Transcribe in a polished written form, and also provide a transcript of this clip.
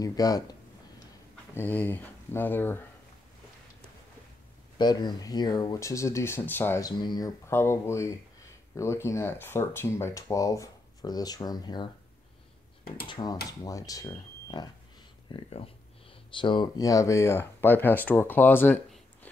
You've got another bedroom here, which is a decent size. I mean, you're looking at 13 by 12 for this room here. So we can turn on some lights here. There you go. So you have a bypass door closet.